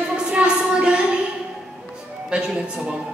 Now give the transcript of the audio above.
Fogsz rászolgálni? Becsületszavam.